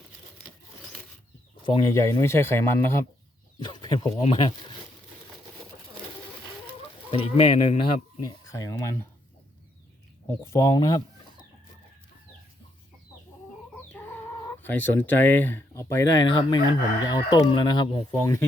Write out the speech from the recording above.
ฟองใหญ่ๆไม่ใช่ไขมันนะครับ เป็นผมเอามา เป็นอีกแม่หนึ่งนะครับเนี่ยไข่ของมัน6 ฟองนะครับ ใครสนใจเอาไปได้นะครับ ไม่งั้นผมจะเอาต้มแล้วนะครับ6 ฟองนี้